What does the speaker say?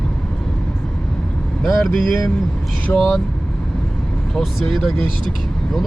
Neredeyim? Şu an Tosya'yı da geçtik. Yolun